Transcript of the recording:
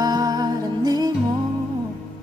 Anymore.